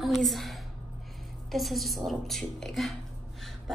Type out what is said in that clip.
Always, this is just a little too big. But